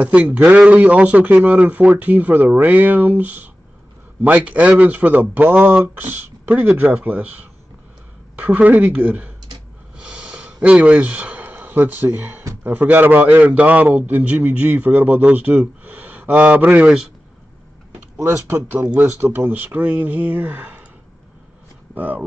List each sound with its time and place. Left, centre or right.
0.0 s a man's voice: right
8.6 s a man's voice: right
9.9 s a sound: centre
12.6 s a man's voice: right
16.8 s a man's voice: centre
18.1 s a man's voice: right
21.9 s speech: right